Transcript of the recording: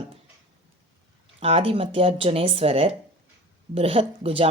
ஆதிமத்தியார்ஜுனேஸ்வரர், பிருஹத்.